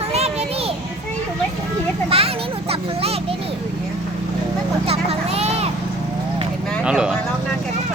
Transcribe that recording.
ครั้งแรกเลยนี่ ใช่หนูไม่พีช ป้าอันนี้หนูจับครั้งแรกด้วยนี่ หนูจับครั้งแรก เห็นไหม เอาเหรอ เดี๋ยวมารอบหน้าแกก็